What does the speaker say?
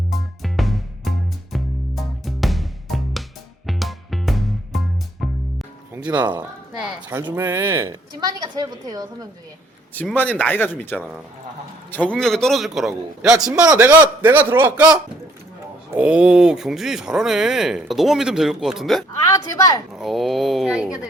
경진아, 네. 잘 좀 해. 진만이가 제일 못해요, 3명 중에. 진만이 나이가 좀 있잖아. 적응력이 떨어질 거라고. 야, 진만아, 내가 들어갈까? 오, 경진이 잘하네. 너만 믿으면 될 것 같은데? 아, 제발. 오. 제가 이겨드릴게요.